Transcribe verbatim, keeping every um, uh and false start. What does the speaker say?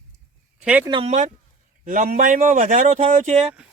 એક નંબર લંબાઈમાં વધારો થયો છે.